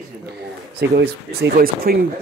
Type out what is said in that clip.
So he got his cream.